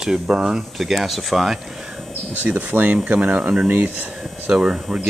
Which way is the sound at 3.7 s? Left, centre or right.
Right.